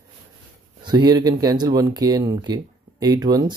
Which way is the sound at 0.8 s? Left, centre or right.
Centre.